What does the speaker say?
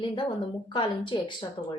ಇಲ್ಲಿಂದ ಒಂದು 3/4 ಇಂಚು ಎಕ್ಸ್ಟ್ರಾ ತಗೊಳ್ಳಿ.